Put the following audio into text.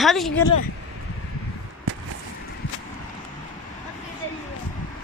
Hadi gire.